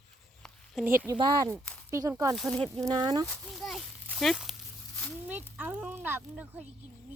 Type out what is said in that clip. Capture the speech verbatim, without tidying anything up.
เพิ่นเฮ็ดอยู่บ้าน ปีก่อนๆเพิ่นเฮ็ดอยู่นาเนาะ นี่เลย ฮะ มิดเอาห้องดับมันเคยกิน.